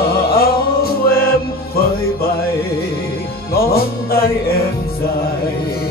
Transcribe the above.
Áo em phơi bày, ngón tay em dài.